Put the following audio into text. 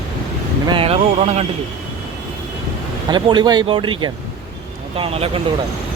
പിന്നെ മേലെ റോഡാണ് കണ്ടില്ലേ, നല്ല പൊളി വൈബ് അവിടെ ഇരിക്കാൻ. തണലൊക്കെ ഉണ്ട് ഇവിടെ.